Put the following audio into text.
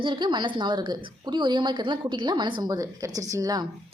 இருக்குது, -4 இருக்குது. குறி ஒரே மாதிரி இருக்கிறதுலாம் கூட்டிக்கலாம். -9 கிடச்சிருச்சிங்களா?